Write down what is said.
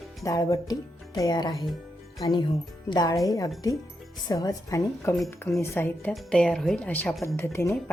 डाळबट्टी तयार आहे. आणि हो, डाळही अगदी सहज आणि कमीत कमी साहित्यात तयार होईल अशा पद्धतीने.